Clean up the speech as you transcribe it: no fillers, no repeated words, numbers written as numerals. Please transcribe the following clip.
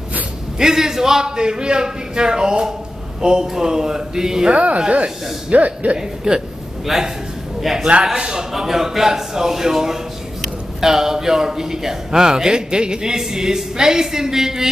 This is what the real picture of the Ah, good. Good. Clutch. Yes. Clutch. Of your clutch of your vehicle. Ah, okay. This is placed in between.